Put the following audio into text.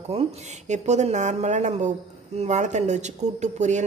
இருக்கும். எப்போதும் நார்மலாக நம்ம வாழைத்தண்டு வச்சு கூட்டு பொரியல்.